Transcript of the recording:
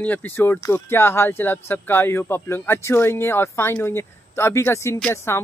Episode. तो क्या हाल चाल आप सबका, I hope आप लोग अच्छे होंगे और फाइन होंगे। तो अभी का सीन क्या, शाम।